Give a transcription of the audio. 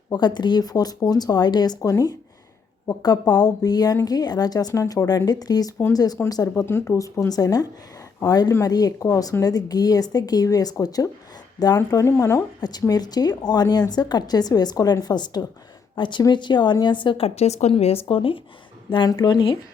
ఒక 3-4 spoons oil వేసుకొని ఒక పావు బియ్యానికి ఎలా చేస్తున్నాను చూడండి. 3 స్పూన్స్ వేసుకుంటే సరిపోతుంది, 2 స్పూన్స్ అయినా. ఆయిల్ మరీ ఎక్కువ అవసరం లేదు. గీ వేస్తే గీ వేసుకోవచ్చు. దాంట్లోని మనం పచ్చిమిర్చి, ఆనియన్స్ కట్ చేసి వేసుకోవాలండి. ఫస్ట్ పచ్చిమిర్చి, ఆనియన్స్ కట్ చేసుకొని వేసుకొని దాంట్లోని.